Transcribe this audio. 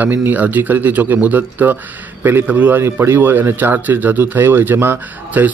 જામીનની અરજી કરી હતી. જોકે મુદત 1 ફેબ્રુઆરીની પડી હોય અને ચાર્જશીટ રજૂ થઈ હોય, જેમાં જય